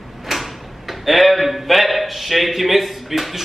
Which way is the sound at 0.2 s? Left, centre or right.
Centre.